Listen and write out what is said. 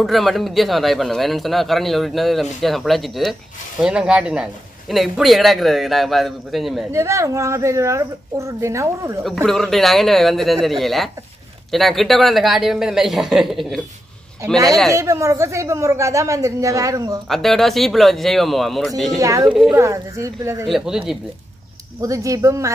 உருட்டுற மட்டும் வித்தியாசம் ட்ரை பண்ணுங்க. என்னென்னு சொன்னால் கரண்டியில் உருட்டினது வித்தியாசம் பிழைச்சிட்டு கொஞ்சம் தான் காட்டினாங்க. என்ன இப்படி கிடக்குறது நாங்கள் அது செஞ்ச மாதிரி உருட்டினா உருளும். இப்படி உருட்டி நாங்கள் என்ன வந்துட்டு தெரியல. சரி, நான் கிட்ட கூட அந்த காட்டி இந்த மாதிரி சீப்பு முறுக்கு சீப்பு முறுக்கா தான் வந்துருந்த வேறுங்க. அத்தை விட சீப்பில் வச்சு செய்வோமோ முருட்டி? அது கூடாது சீப்பில். இல்லை, புது சீப்பில். புது சீப்பும்.